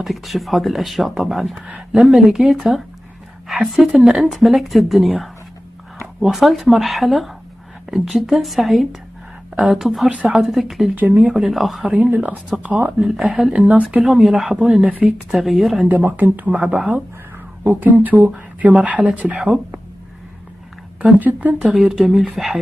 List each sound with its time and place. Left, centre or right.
0.0 s speech: centre
10.0 s speech: centre
10.5 s speech: centre
11.0 s speech: right
11.2 s speech: centre
11.8 s speech: right
13.0 s speech: centre
13.5 s speech: right
14.0 s speech: centre
14.9 s speech: right
15.3 s speech: centre
16.2 s speech: right
21.2 s speech: right
21.7 s speech: centre